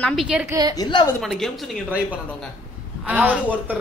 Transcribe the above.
நம்பிக்கை இருக்கு. எல்லா விதமான கேம்ஸும் நீங்க ட்ரை பண்ணணுங்க. அதாவது ஒருத்தர்.